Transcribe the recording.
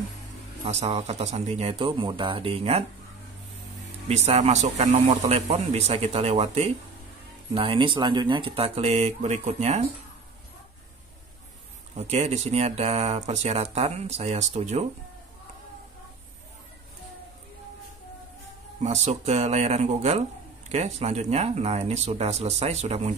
Asal kata sandinya itu mudah diingat. Bisa masukkan nomor telepon, bisa kita lewati. Nah, ini selanjutnya kita klik berikutnya. Oke, di sini ada persyaratan, saya setuju. Masuk ke layanan Google. Oke, selanjutnya. Nah, ini sudah selesai, sudah muncul.